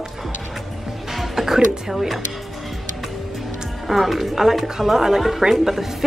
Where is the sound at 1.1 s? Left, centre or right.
Centre.